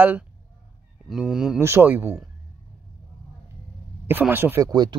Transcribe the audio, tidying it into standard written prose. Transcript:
Nou sorry pou ou. Enfòmasyon fè kwè tou.